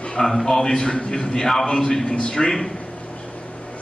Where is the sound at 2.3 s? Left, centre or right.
Centre.